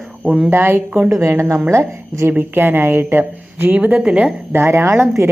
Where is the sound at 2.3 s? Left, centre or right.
Right.